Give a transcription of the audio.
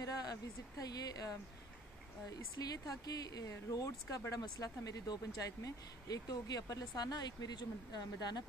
मेरा विज़िट था ये इसलिए था कि रोड्स का बड़ा मसला था मेरी दो पंचायत में। एक तो होगी अपर लसाना, एक मेरी जो मदाना।